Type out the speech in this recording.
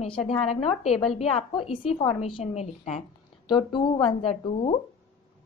हमेशा ध्यान रखना और टेबल भी आपको इसी फॉर्मेशन में लिखना है। तो 2 1 ज़ा 2।